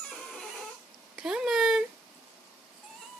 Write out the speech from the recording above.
Come on.